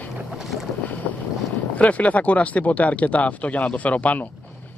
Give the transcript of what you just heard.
Ρε φίλε, θα κουραστεί ποτέ αρκετά αυτό για να το φέρω πάνω;